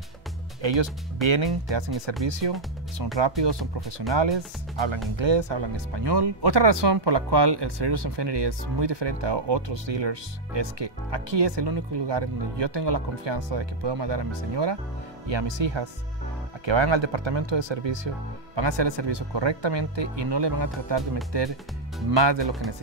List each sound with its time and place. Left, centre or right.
0.6 s speech: right